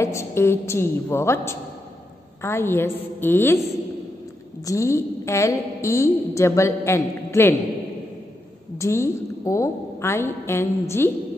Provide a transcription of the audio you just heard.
H-A-T what, I-S is, G-L-E-N-N Glenn, D-O-I-N-G.